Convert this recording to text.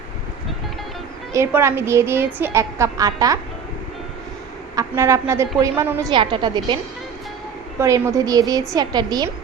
এরপর আমি দিয়ে দিয়েছি 1 কাপ আটা। আপনারা আপনাদের পরিমাণ অনুযায়ী আটাটা দেবেন। এরপর এর মধ্যে দিয়ে দিয়েছি একটা ডিম।